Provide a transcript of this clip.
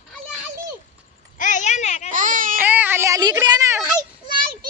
ए, आली आली, इकडे या ना.